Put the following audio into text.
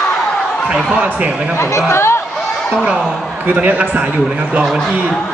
ไขข้ออักเสบนะครับผมก็ ต้องรอคือตอนนี้รักษาอยู่นะครับรอวันที่